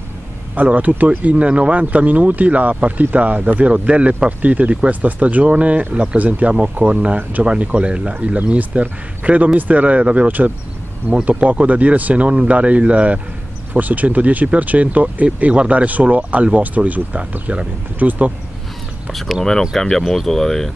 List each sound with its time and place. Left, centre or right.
0.6 s speech: right
19.7 s speech: centre